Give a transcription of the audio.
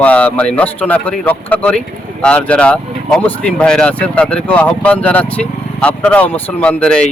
মানে নষ্ট না করি, রক্ষা করি। আর যারা অমুসলিম ভাইরা আছেন তাদেরকেও আহ্বান জানাচ্ছি, আপনারাও মুসলমানদের এই